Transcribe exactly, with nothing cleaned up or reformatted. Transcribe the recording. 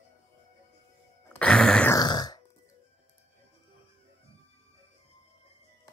(no speech)